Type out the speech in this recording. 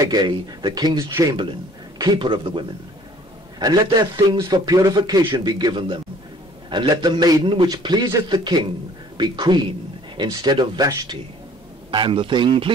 Hegai, the king's chamberlain, keeper of the women. And let their things for purification be given them, and let the maiden which pleaseth the king be queen instead of Vashti. And the thing